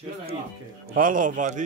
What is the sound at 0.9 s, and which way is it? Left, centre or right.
Speech, right.